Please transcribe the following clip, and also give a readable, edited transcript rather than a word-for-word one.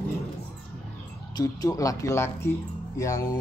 Cucu laki-laki yang